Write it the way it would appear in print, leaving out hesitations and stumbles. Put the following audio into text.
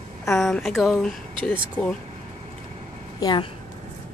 I go to the school. Yeah.